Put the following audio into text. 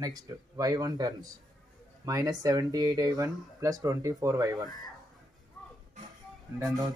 Next y1 terms -78 y1 plus 24 y1 అంటే ఎంత?